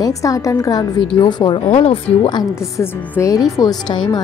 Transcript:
Next art and craft video for all of you, and this is very first time.